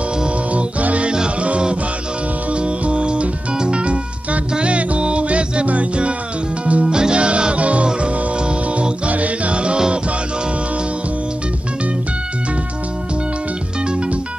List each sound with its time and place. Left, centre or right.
0.5 s music: right
13.8 s music: right